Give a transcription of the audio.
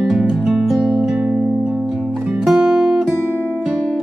(no speech)